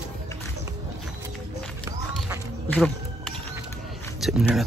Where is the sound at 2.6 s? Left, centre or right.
Centre.